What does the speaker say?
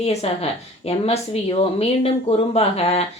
சீரியஸாக. எம்எஸ்வியோ மீண்டும் குறும்பாக.